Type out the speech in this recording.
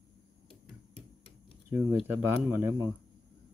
Chứ người ta bán mà nếu mà.